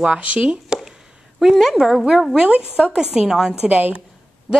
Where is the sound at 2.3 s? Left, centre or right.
Centre.